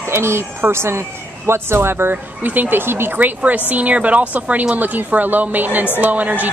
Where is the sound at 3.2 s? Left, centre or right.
Right.